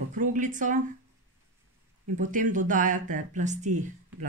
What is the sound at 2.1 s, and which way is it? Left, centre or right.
Speech, right.